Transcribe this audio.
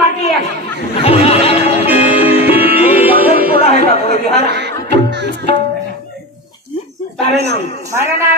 Party है। बाजार पोडा है का कोई हारा? तारे नाम? मारा नाम।